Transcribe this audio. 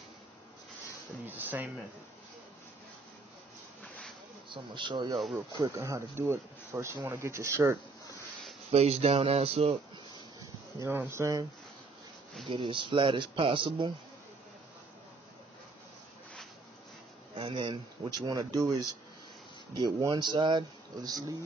And use the same method. So I'm going to show y'all real quick on how to do it. First, you want to get your shirt face down, ass up. You know what I'm saying? Get it as flat as possible. And then what you want to do is get one side of the sleeve.